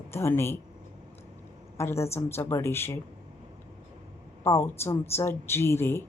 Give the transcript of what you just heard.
धने, अर्धा चमचा बडीशेप, पाव चमचा जिरे.